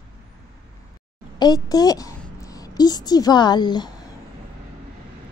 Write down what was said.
Été estival.